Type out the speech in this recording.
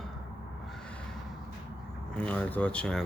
No ale zobaczymy, jak.